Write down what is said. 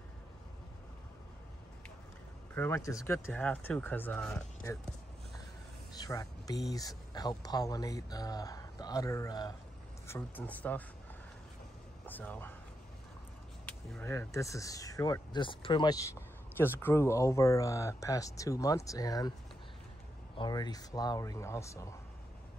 Pretty much it's good to have too, because it attract bees, help pollinate the other fruits and stuff. So right here, this is short. This pretty much just grew over past 2 months and already flowering also.